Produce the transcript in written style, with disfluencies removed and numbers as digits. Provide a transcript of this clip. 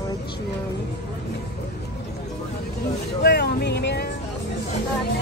Lechon.